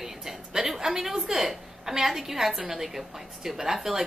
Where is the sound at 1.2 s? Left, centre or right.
Centre.